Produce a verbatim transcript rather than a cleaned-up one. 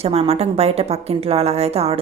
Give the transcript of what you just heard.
అనమాట. బయట పక్కింట్లో అలాగైతే ఆడు.